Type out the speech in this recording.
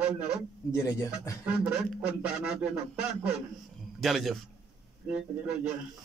Ne rek. Jërëjëf. Rek content na ten a paax koy. Jërëjëf. Jërëjëf.